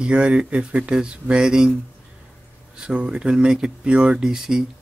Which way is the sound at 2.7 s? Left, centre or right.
Centre.